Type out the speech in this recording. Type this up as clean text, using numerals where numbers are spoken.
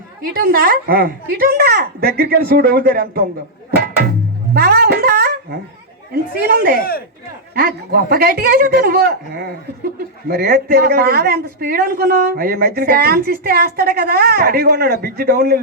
ఇటుందా? ఆ. ఇటుందా? దగ్గరికి వెళ్ళి చూడు, ఊరు ఎంత ఉందో. బావా ఉందా? ఆ? ఎంత సీన్ ఉంది? గొప్ప గట్టిగా వేసేద్దు నువ్వు. మరి ఏది? మా బావ ఎంత స్పీడ్ అనుకున్నావు? ఈ మధ్యన ఛాన్స్ ఇస్తే వేస్తాడు కదా. స్టడీగా ఉన్నాడు, బిజ్జి డౌన్.